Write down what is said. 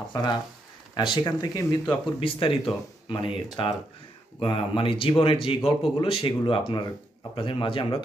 আপনারা সেখান থেকে মিতু আপুর বিস্তারিত মানে তার মানে জীবনের যে গল্পগুলো সেগুলো আপনাদের মাঝে আমরা।